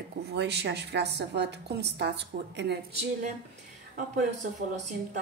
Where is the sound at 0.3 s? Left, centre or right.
Right.